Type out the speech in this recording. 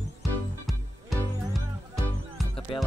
Ke Piala.